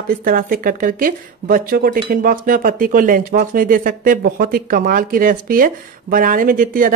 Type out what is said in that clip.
आप इस तरह से कट करके बच्चों को टिफिन बॉक्स में और पति को लंच बॉक्स में दे सकते हैं। बहुत ही कमाल की रेसिपी है, बनाने में जितनी ज़्यादा।